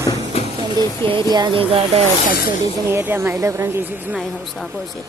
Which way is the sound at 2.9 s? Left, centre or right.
Right.